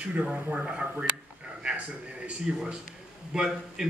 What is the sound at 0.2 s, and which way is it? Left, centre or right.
Speech, right.